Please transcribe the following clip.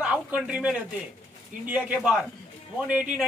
Out country में रहते हैं, इंडिया के बाहर। 189।